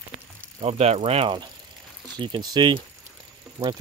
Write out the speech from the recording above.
of that round. So you can see, went